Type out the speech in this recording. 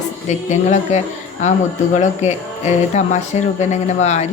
രത്നങ്ങളൊക്കെ ആ മുത്തുകളൊക്കെ തമാശ രൂപേണ ഇങ്ങനെ വാരി.